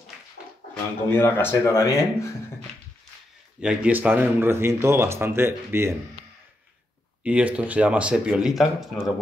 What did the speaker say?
Han comido la caseta también. Y aquí están en un recinto bastante bien. Y esto se llama sepiolita, si no recuerdo.